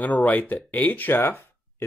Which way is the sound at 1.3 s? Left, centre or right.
Left.